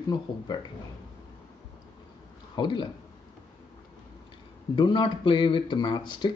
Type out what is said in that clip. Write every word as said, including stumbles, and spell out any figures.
ಹೋಗಬೇಡ್ರಿ, ಹೌದಿಲ್ಲ? Do not play with match stick.